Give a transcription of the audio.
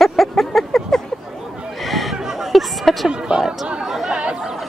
He's such a butt.